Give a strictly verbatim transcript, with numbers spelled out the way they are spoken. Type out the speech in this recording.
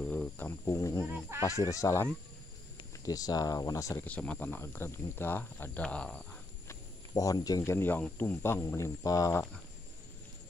Kampung Pasir Salam, Desa Wanasari, Kecamatan Agrabinta. Ada pohon jengjen yang tumbang menimpa.